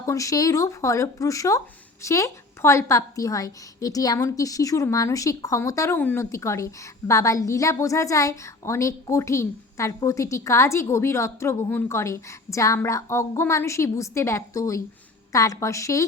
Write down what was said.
তখন সেই রূপ ফলপ্রসূ সে ফলপ্রাপ্তি হয়। এটি এমনকি শিশুর মানসিক ক্ষমতারও উন্নতি করে। বাবার লীলা বোঝা যায় অনেক কঠিন, তার প্রতিটি কাজই গভীর অর্থ বহন করে, যা আমরা অজ্ঞ মানুষই বুঝতে ব্যর্থ হই। তারপর সেই।